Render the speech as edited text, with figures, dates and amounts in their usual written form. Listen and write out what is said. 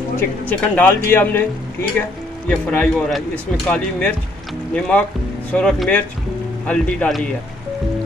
Chicken डाल दिया हमने, ठीक है। ये फ्राई हो रहा है। इसमें काली मिर्च, नमक, सुरख मिर्च, हल्दी डाली है।